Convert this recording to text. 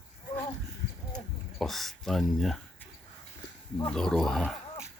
Остання дорога.